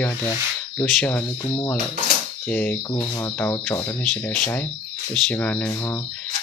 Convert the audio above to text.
Yog tias lub sij hawm nws kuj muaj lawm ces kuj ho tau tso rau nej sawv daws saib, tab sis mas nws ho.